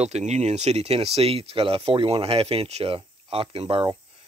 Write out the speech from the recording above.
Built in Union City, Tennessee. It's got a 41.5 inch octane barrel.